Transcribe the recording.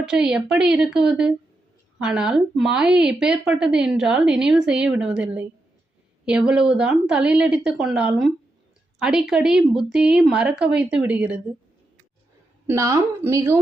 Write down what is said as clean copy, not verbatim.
அவற்றை எப்படி இருக்குவது? ஆனால் மாயை எப்பேற்பட்டது என்றால் நினைவு செய்ய விடுவதில்லை. எவ்வளவுதான் தலையிலடித்து கொண்டாலும் அடிக்கடி புத்தியை மறக்க வைத்து விடுகிறது. நாம் மிகவும்.